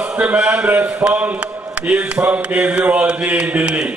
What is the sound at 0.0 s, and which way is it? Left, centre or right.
A man's voice, right.